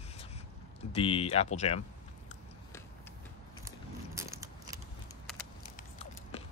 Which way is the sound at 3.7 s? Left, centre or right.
Centre.